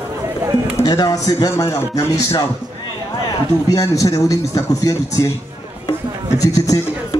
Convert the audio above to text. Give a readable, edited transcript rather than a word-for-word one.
Yɛda wo ase, bɛrima Yaw, Nyame nhyira wo. Nti obiara nim sɛdeɛ wode Mr. Kofi Adu teɛ ɛfi tete.